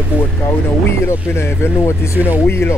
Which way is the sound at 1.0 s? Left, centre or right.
Left.